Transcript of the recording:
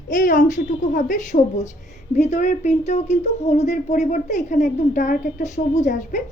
এই অংশটুকু হবে সবুজ। ভিতরের প্রিন্টটাও কিন্তু হলুদের পরিবর্তে এখানে একদম ডার্ক একটা সবুজ আসবে।